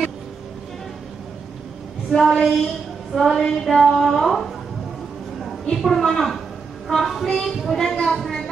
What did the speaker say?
Slowly slowly down. ఇప్పుడు మనం complete bhujangasana.